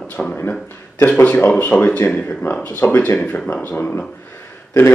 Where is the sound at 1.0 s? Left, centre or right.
Left.